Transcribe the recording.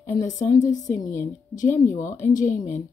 And the sons of Simeon, Jemuel and Jamin.